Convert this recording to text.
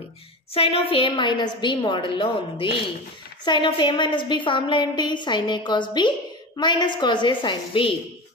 Sine of A minus B మోడల్లో ఉంది. Sine of A minus B formula ఏంటి? Sine A cos B minus cos A sine B.